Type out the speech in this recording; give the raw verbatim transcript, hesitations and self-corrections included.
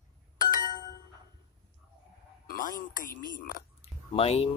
מים טעימים. מים.